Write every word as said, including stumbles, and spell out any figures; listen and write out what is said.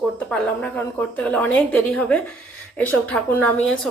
করতে পারলাম না, কারণ করতে গেলে অনেক দেরি হবে। এসব ঠাকুর নামিয়ে সব।